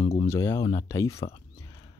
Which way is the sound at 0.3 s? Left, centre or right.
Centre.